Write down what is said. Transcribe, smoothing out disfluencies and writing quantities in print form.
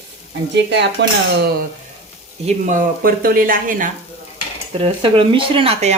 आणि जे काय आपण हे परतवलेलं आहे ना, तर सगळं मिश्रण आता या.